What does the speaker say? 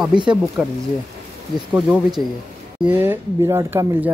अभी से बुक कर दीजिए जिसको जो भी चाहिए। ये विराट का मिल जाए।